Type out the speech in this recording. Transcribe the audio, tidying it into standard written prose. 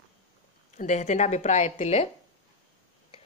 അദ്ദേഹത്തിന്റെ അഭിപ്രായത്തിൽ.